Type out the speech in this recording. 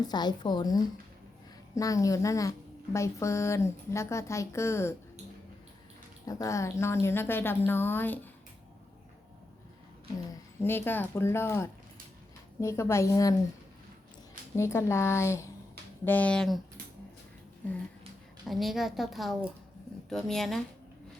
สายฝน นั่งอยู่นั่นแหละใบเฟิร์น แล้วก็ไทเกอร์ แล้วก็นอนอยู่นั่นก็ดำน้อย นี่ก็บุญรอด นี่ก็ใบเงิน นี่ก็ลายแดง อันนี้ก็เจ้าเทาตัวเมียนะ